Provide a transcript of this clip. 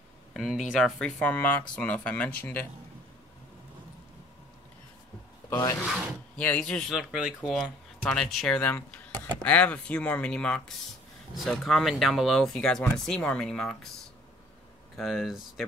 And these are freeform MOCs. I don't know if I mentioned it. But, yeah, these just look really cool. I thought I'd share them. I have a few more MiniMOCs. So comment down below if you guys want to see more MiniMOCs. Because they're